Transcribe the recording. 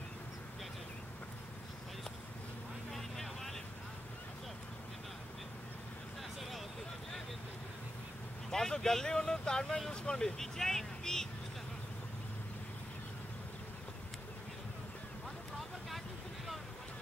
Boss గల్లీ ఉన్న third man చూసుకోండి. విజయ్ పి.